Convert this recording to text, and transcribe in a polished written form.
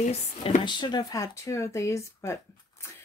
And I should have had two of these, but